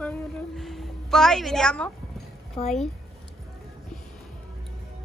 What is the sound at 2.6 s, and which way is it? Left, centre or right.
Speech, left.